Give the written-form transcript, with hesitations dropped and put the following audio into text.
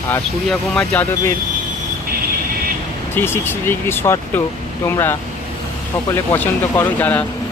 আর সূর্যকুমার যাদবের 360 ডিগ্রি শটও তোমরা সকলে পছন্দ করো যারা।